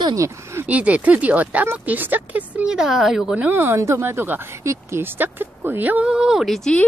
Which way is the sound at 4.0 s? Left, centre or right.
Right.